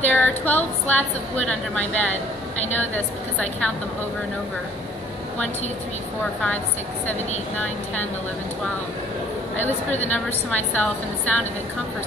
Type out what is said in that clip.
There are 12 slats of wood under my bed. I know this because I count them over and over. 1, 2, 3, 4, 5, 6, 7, 8, 9, 10, 11, 12. I whisper the numbers to myself, and the sound of it comforts.